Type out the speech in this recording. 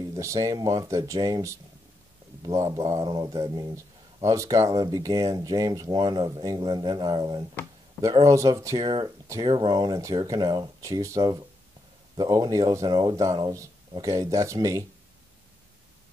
The same month that James, blah, blah, I don't know what that means, of Scotland began James I of England and Ireland, the Earls of Tyrone and Tyrconnell, chiefs of the O'Neills and O'Donnells, okay, that's me.